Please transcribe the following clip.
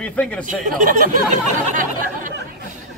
You thinking of sitting on?